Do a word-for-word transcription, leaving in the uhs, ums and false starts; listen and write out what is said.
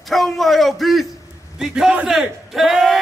Tell them why, obese! Because they pay!